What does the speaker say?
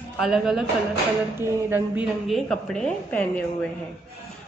अलग-अलग कलर के रंग बिरंगे कपड़े पहने हुए हैं।